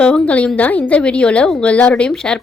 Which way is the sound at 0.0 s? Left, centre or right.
Left.